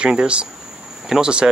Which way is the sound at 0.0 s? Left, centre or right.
Right.